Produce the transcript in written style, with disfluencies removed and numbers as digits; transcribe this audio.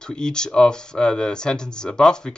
To each of the sentences above, we